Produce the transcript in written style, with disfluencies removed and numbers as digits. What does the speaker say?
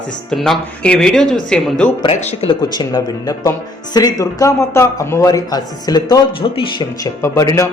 ఆశిస్తున్నాం. ఈ వీడియో చూసే ముందు ప్రేక్షకులకు చిన్న విన్నపం. శ్రీ దుర్గామాత అమ్మవారి ఆశీస్సులతో జ్యోతిష్యం చెప్పబడిన.